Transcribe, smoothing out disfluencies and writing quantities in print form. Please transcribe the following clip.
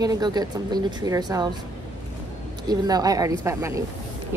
Gonna go get something to treat ourselves, even though I already spent money.